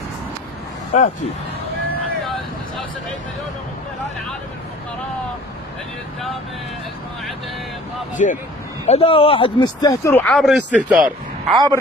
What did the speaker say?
احكي. 79 مليون ومطير هاي عالم الفقراء اليتامى الماعده. زين، إذا واحد مستهتر وعابر الاستهتار، عابر.